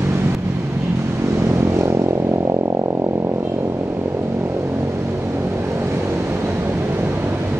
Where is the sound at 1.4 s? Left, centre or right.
Right.